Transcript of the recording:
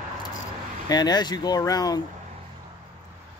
And as you go around